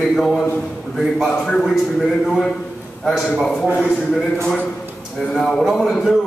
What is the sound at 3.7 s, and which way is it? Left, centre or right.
Speech, centre.